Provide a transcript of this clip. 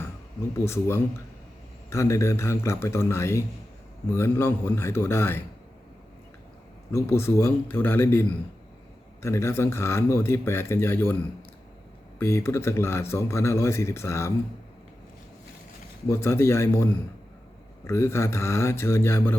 หลวงปู่สวง ท่านได้เดินทางกลับไปตอนไหน เหมือนล่องหนหายตัวได้ หลวงปู่สวงเทวดาเล่นดิน ท่านได้ละสังขารเมื่อวันที่ 8 กันยายน ปีพุทธศักราช 2543 บทสาธยายมนต์ หรือคาถาเชิญญาณบาร